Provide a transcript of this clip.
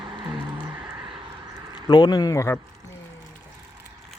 โลนึงบ่ครับ แม่นจ้ะ